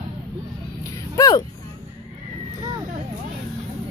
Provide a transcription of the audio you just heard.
Boo!